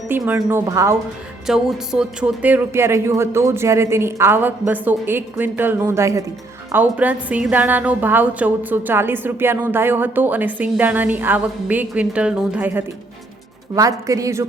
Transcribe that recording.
મણનો ભાવ 1476 રૂપિયા રહ્યો હતો, જ્યારે તેની આવક 201 ક્વિન્ટલ નોંધાઈ હતી. આ ઉપરાંત સિંગદાણાનો ભાવ 1440 રૂપિયા નોંધાયો હતો અને સિંગદાણાની આવક 2 ક્વિન્ટલ નોંધાઈ હતી. વાત કરીએ જો.